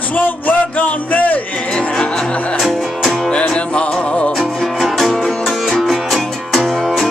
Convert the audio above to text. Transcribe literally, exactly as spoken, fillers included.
Won't work on me anymore.